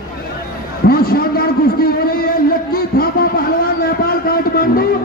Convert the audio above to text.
बहुत शानदार कुश्ती हो रही है। लक्की थापा पहलवान नेपाल काठमांडू।